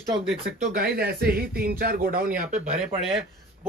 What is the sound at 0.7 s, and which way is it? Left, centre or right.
Speech, right.